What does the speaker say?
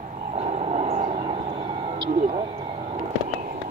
Hindi na.